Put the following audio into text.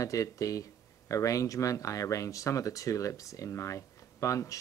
I did the arrangement. I arranged some of the tulips in my bunch.